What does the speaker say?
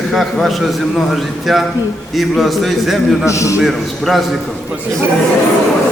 Шляхах вашого земного життя і благословить землю нашу миром. З праздником!